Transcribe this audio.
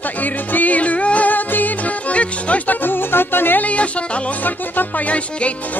Irti lyötiin. 11 kuukautta neljässä talossa, kun tapajaiskeitto.